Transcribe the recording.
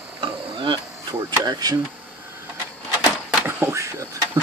Oh, that torch action. Oh shit.